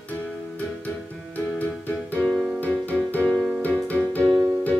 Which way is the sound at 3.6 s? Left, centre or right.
Centre.